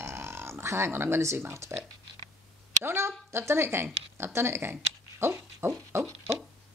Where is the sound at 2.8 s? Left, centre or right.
Right.